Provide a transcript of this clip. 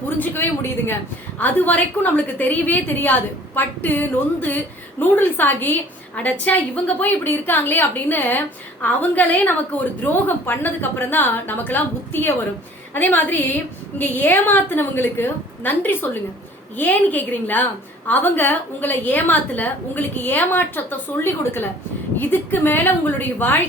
புரிஞ்சுக்கவே முடியுதுங்க. அது வரைக்கும் நம்மளுக்கு தெரியவே தெரியாது. பட்டு நொந்து நூடுல்ஸ் ஆகி அடச்சா இவங்க போய் இப்படி இருக்காங்களே அப்படின்னு அவங்களே நமக்கு ஒரு துரோகம் பண்ணதுக்கு அப்புறம் தான் நமக்கெல்லாம் புத்தியே வரும். அதே மாதிரி இங்க ஏமாத்துனவங்களுக்கு நன்றி சொல்லுங்க. ஏன்னு கேக்குறீங்களா? அவங்க உங்களை ஏமாத்தல, உங்களுக்கு ஏமாற்றத்தை சொல்லி கொடுக்கல. இதுக்கு மேல உங்களுடைய வாழ்க்கை.